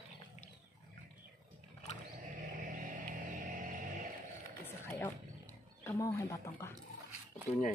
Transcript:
จะไขเอากระมองให้บ่าวตองก่อน ตัวใหญ่